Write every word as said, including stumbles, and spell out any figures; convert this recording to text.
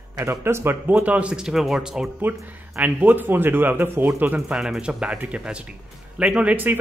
adapters, but both are sixty-five watts output, and both phones, they do have the four thousand five hundred milliamp hour of battery capacity. Like now, let's say if